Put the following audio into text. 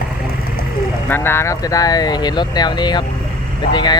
นานๆครับจะได้เห็นรถแนวนี้ครับ เป็นยังไง